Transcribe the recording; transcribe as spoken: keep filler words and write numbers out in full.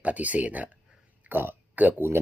ปฏิเสธนะ ก็เกื้อกูลกัน